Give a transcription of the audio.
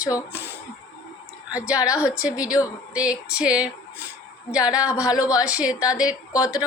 আর যারা হচ্ছে ভিডিও দেখছে, যারা ভালোবাসে, তাদের কতটা।